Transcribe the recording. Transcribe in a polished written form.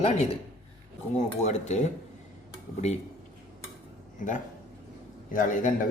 இது குங்குமப்பூ எடுத்து இப்படி இந்த இதால் இதண்ட.